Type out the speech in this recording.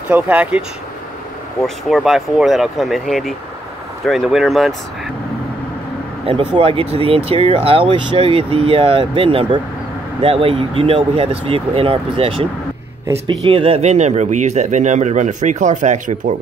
Tow package, of course 4x4, that'll come in handy during the winter months. And before I get to the interior, I always show you the VIN number. That way you know we have this vehicle in our possession. And speaking of that VIN number, we use that VIN number to run a free Carfax report.